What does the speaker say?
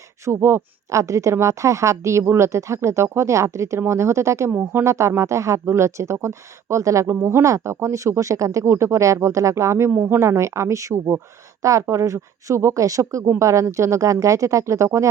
শুভ আদ্রিতের মাথায় হাত দিয়ে বুলাতে থাকলে তখনই আদ্রিতের মনে হতে থাকে মোহনা তার মাথায় হাত বুলাচ্ছে। তখন বলতে লাগলো, মোহনা। তখনই শুভ সেখান থেকে উঠে পড়ে আর বলতে লাগলো, আমি মোহনা নই, আমি শুভ। তারপরে শুভ কেশবকে ঘুম পাড়ানোর জন্য গান গাইতে থাকলে তখনই।